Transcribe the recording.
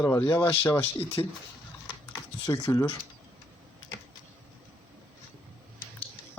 Var. Yavaş yavaş itin. Sökülür.